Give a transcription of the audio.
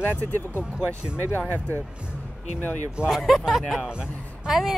That's a difficult question. Maybe I'll have to email your blog to find out. I mean,